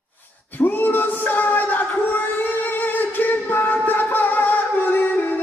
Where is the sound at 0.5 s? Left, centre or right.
Left.